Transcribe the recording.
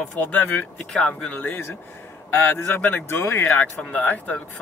Of whatever, ik ga hem kunnen lezen. Dus daar ben ik doorgeraakt vandaag. Dat heb ik.